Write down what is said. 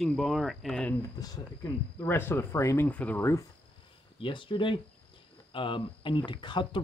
Bar and the rest of the framing for the roof yesterday. I need to cut the